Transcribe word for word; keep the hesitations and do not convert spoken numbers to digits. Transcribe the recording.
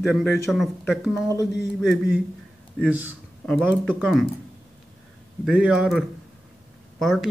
Generation of technology maybe is about to come. They are partly.